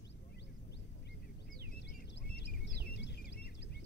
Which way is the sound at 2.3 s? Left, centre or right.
Left.